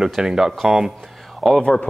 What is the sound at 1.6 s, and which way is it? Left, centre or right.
Speech, centre.